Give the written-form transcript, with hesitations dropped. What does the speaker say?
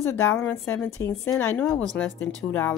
$1.17. I know it was less than $2.